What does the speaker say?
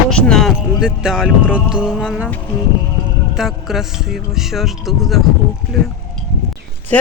Кожна деталь продумана. Так красиво, що аж дух захоплює. Це